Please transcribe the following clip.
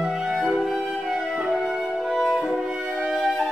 (no speech)